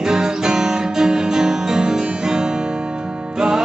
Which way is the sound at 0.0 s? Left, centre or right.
Centre.